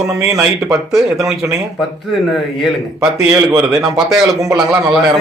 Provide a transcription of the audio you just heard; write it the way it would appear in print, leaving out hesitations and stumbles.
பௌர்ணமி night 10 எத்தனை மணிக்கு சொன்னீங்க? 10:07ங்க. 10:07க்கு வருது. நம்ம 10:15 கும்பிடலாங்களா? நல்ல நேரம்.